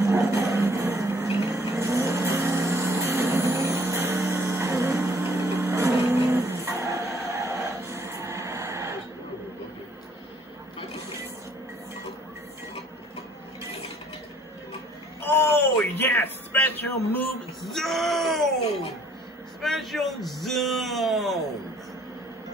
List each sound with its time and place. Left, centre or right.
0.0 s music: right
0.9 s vehicle: right
6.3 s music: right
15.2 s a sound: left
17.6 s music: centre
19.6 s a sound: centre